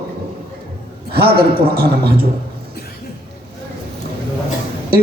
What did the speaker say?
হাদাল কোরআন মাহজুর।